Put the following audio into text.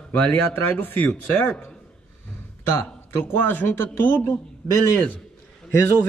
Vai ali atrás do filtro, certo? Tá, trocou a junta tudo, beleza. Resolveu.